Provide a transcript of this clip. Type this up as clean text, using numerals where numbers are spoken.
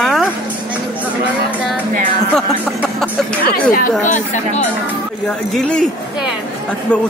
אני כבר לא יודעת. גילי, כן. את מרוצה?